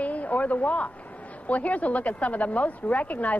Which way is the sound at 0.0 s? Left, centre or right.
Left.